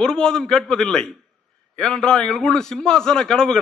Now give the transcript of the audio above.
ஒருபோதும் கேட்பதில்லை. ஏனென்றால் எங்களுக்கு ஒன்றும் சிம்மாசன கனவு.